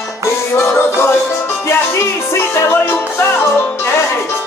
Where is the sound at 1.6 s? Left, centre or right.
Left.